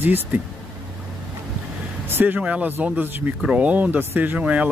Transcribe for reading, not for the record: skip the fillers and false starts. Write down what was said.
Existem. Sejam elas ondas de micro-ondas, sejam elas